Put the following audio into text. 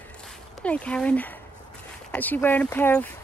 Hello, Karen. Actually wearing a pair of